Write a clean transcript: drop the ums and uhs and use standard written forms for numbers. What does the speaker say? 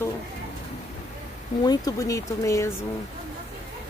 Muito bonito mesmo.